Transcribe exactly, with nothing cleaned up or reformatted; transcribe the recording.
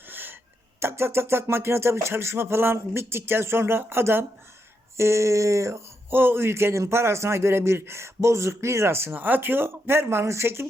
Tak tak tak tak, makine tabii çalışma falan bittikten sonra adam eee, o ülkenin parasına göre bir bozuk lirasını atıyor. Fermuarını çekip.